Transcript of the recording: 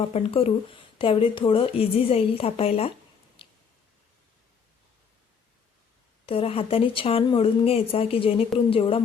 आपण करू त्यावेळी थोडं इझी जाईल थापायला. तर हाताने छान मळून घ्यायचा की जेणेकरून जेवढा